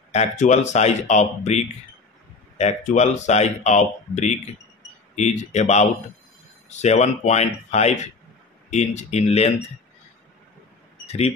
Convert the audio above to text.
Actual size of brick. Actual size of brick is about 7.5 inch in length, 3.